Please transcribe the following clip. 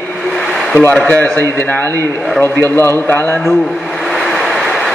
keluarga Sayyidina Ali radhiyallahu ta'ala anhu.